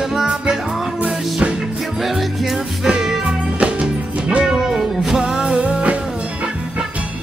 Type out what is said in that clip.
Line beyond which you really can't fake. Whoa, fire.